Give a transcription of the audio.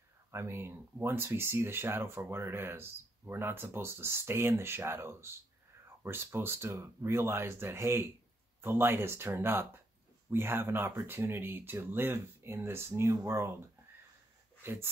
I mean, once we see the shadow for what it is, we're not supposed to stay in the shadows. We're supposed to realize that, hey, the light has turned up. We have an opportunity to live in this new world.